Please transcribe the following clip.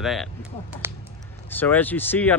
That. So as you see, I'm